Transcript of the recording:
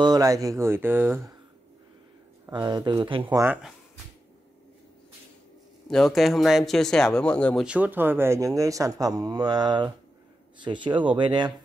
Này thì gửi từ Thanh Hóa. Rồi ok, hôm nay em chia sẻ với mọi người một chút thôi về những cái sản phẩm sửa chữa của bên em.